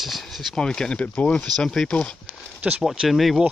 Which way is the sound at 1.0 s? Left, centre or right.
Left.